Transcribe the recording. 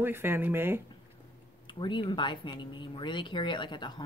Fannie May. Where do you even buy Fannie May anymore? Do they carry it like at the Home?